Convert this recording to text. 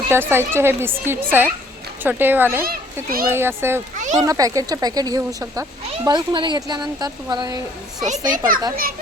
छोट्या साईजचे हे बिस्किट्स आहेत छोटेवाले, ते तुम्ही असे पूर्ण पॅकेटचे पॅकेट घेऊ शकता. बल्कमध्ये घेतल्यानंतर तुम्हाला हे स्वस्तही पडतात.